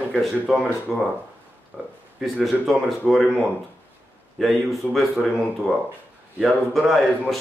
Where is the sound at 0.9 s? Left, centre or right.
Centre.